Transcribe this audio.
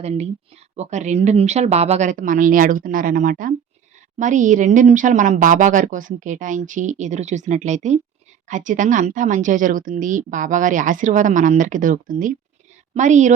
కాదండి, ఒక 2 నిమిషాలు బాబాగారు అయితే మనల్ని అడుగుతున్నారనమాట. మరి ఈ 2 నిమిషాలు మనం బాబాగారి కోసం కేటాయించి ఎదురు చూసినట్లయితే ఖచ్చితంగా అంతా మంచిగా జరుగుతుంది. బాబాగారి ఆశీర్వాదం మనందరికీ దొరుకుతుంది. మరి ఈ